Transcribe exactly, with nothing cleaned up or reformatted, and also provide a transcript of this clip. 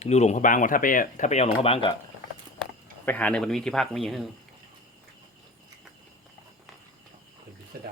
อยู่หลวงพระบางว่าถ้าไปถ้าไปเอาหลวงพระบางก็ ไปหาในมันมีที่พักมีอย่างนี้ เป็นพิสดาร